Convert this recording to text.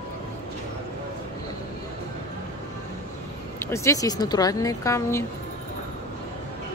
Здесь есть натуральные камни.